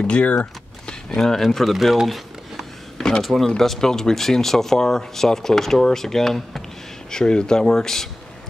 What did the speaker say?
Gear and for the build. It's one of the best builds we've seen so far. Soft closed doors again. Show you that that works.